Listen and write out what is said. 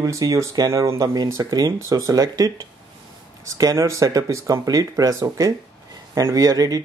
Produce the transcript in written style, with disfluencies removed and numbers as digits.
You will see your scanner on the main screen, so select it. Scanner setup is complete, press OK, and we are ready.